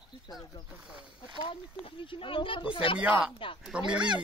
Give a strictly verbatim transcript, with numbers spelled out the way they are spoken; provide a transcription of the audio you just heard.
To jsem já, to milý.